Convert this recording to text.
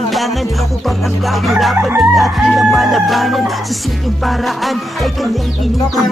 Kailangan upang ang kahirapan ay ating malabanan. Sa simpleng paraan ay kanyang tinutulungan.